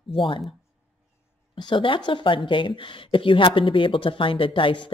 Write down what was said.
1. So that's a fun game if you happen to be able to find a dice.